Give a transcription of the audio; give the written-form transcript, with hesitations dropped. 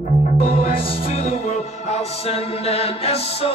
SOS to the world, I'll send an SOS.